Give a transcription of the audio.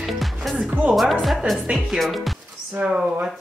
This is cool. Whoever sent this, thank you. So what